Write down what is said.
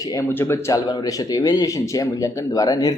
એ મુજબ જ ચાલવાનું રહેશે. તો ઇવેલ્યુએશન છે એ મૂલ્યાંકન દ્વારા.